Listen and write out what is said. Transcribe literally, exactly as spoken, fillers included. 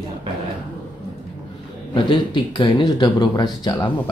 P L N. Berarti tiga ini sudah beroperasi sejak lama, Pak?